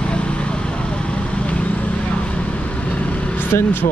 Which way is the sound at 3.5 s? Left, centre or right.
Left.